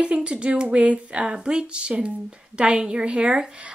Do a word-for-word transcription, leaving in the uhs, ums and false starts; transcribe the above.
Anything to do with uh, bleach and dyeing your hair.